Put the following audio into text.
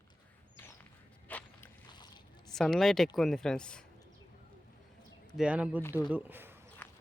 Sunlight ఎక్కువ ఉంది friends. ధ్యాన బుద్ధుడు.